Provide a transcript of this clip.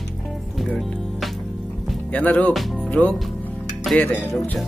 Good. या ना, रोक रोक दे रहे हैं, रुक जा।